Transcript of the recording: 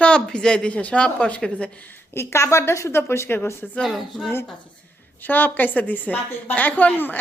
সব ভিজাই দিছে, সব পরিষ্কার করছে, এই কাবারটা শুধু পরিষ্কার করছে। চলো, সব কাইসা দিছে এখন।